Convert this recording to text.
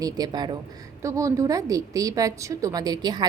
নিতে পারো। তো বন্ধুরা, দেখতেই পাচ্ছ তোমাদেরকে।